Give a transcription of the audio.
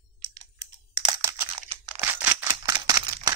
(no speech)